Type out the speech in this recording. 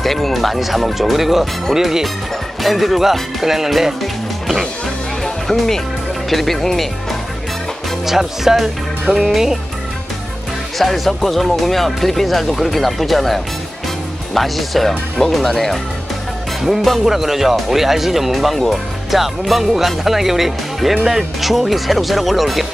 대부분 많이 사 먹죠. 그리고 우리 여기 앤드류가 꺼냈는데 흑미, 필리핀 흑미, 찹쌀, 흑미, 쌀 섞어서 먹으면 필리핀 쌀도 그렇게 나쁘지 않아요. 맛있어요. 먹을만해요. 문방구라 그러죠. 우리 아시죠? 문방구. 자, 문방구 간단하게 우리 옛날 추억이 새록새록 올라올게요.